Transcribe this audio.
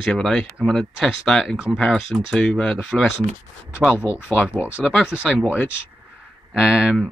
The other day. I'm going to test that in comparison to the fluorescent 12 volt 5 watt. So they're both the same wattage.